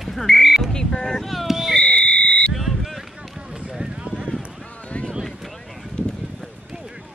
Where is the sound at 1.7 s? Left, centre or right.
Centre.